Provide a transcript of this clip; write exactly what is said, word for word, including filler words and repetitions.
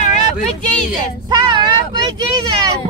Power up with Jesus! Power up with Jesus!